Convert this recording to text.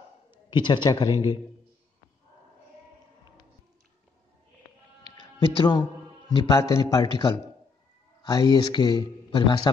की चर्चा करेंगे। मित्रों, निपात यानी पार्टिकल, आइए इसके परिभाषा।